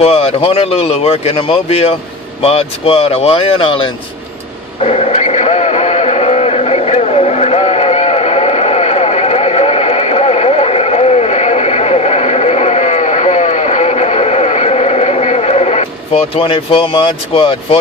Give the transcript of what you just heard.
Squad, Honolulu, working the Mobile Mod Squad, Hawaiian Islands. 424 Mod Squad,